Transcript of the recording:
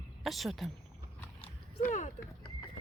А що там? Злата.